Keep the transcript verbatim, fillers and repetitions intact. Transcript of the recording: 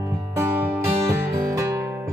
(no speech)